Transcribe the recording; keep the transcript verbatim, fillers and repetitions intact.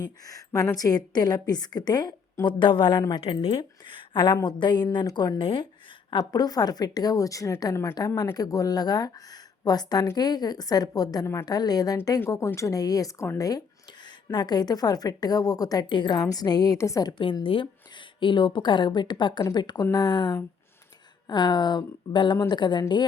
మనం చేత్తో ఇలా పిసికితే ముద్ద అవ్వాలన్నమాట అండి. అలా ముద్ద అయ్యిందనుకోండి, అప్పుడు పర్ఫెక్ట్గా వచ్చినట్టు అనమాట. మనకి గుల్లగా వస్తానికి సరిపోద్ది అనమాట. లేదంటే ఇంకో కొంచెం నెయ్యి వేసుకోండి. నాకైతే పర్ఫెక్ట్గా ఒక థర్టీ గ్రామ్స్ నెయ్యి అయితే సరిపోయింది. ఈలోపు కరగబెట్టి పక్కన పెట్టుకున్న బెల్లం ఉంది కదండి.